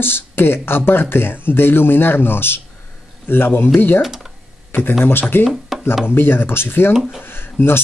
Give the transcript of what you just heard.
Que aparte de iluminarnos la bombilla que tenemos aquí, la bombilla de posición, nos